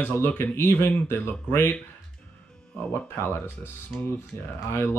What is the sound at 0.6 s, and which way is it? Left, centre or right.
Speech, left.